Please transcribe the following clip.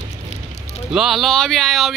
ल ल, अभी आयो, अभी।